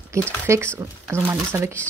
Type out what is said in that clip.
Geht fix, also man ist da wirklich